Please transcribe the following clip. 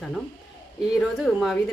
ఈరోజు మా వీధి.